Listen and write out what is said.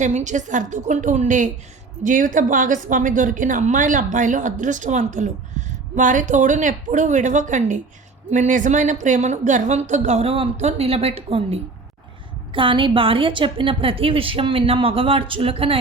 క్షమించి సర్దుకుంటూ ఉండే జీవిత భాగస్వామి దొరికిన అమ్మాయిలు, అబ్బాయిలు అదృష్టవంతులు. వారి తోడును ఎప్పుడూ విడవకండి. మీ నిజమైన ప్రేమను గర్వంతో, గౌరవంతో నిలబెట్టుకోండి. కానీ భార్య చెప్పిన ప్రతి విషయం విన్న మగవాడు చులకన.